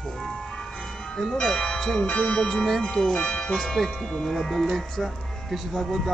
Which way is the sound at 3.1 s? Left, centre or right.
Left.